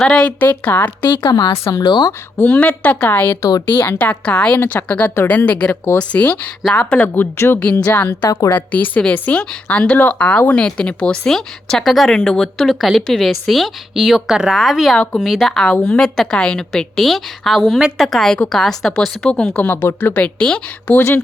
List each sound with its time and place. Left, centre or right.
0.0 s speech: centre
1.2 s speech: left
2.4 s speech: left
4.6 s a woman's voice: left
4.9 s speech: left
7.1 s a woman's voice: left
8.2 s a woman's voice: left
8.4 s a woman's voice: left; by 19.1 s centre
19.2 s speech: centre
19.5 s speech: left